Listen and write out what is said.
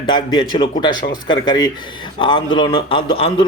ডাক দিয়েছিল কোটা সংস্কারকারী আন্দোলন।